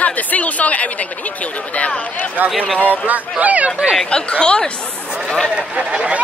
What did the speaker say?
Have the single song and everything, but he killed it with that one. Y'all going to all black? Yeah, of course.